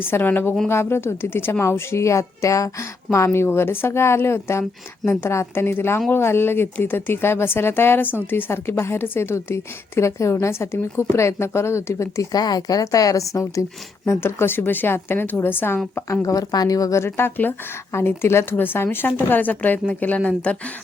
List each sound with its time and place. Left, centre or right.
0.0 s speech: left
12.4 s speech: left
16.2 s speech: left
17.0 s speech: left